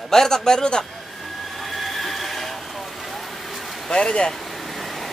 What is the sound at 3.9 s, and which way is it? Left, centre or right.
Speech, left.